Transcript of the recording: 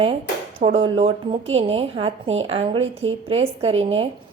થોડો લોટ મૂકીને હાથની આંગળીથી પ્રેસ કરીને.